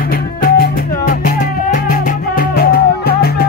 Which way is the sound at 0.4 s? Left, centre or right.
Left.